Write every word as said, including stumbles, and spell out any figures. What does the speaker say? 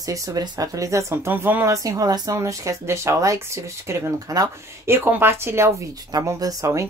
Vocês sobre essa atualização. Então vamos lá, sem enrolação, não esquece de deixar o like, se inscrever no canal e compartilhar o vídeo, tá bom, pessoal?